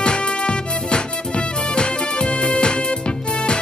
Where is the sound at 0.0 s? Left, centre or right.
Left.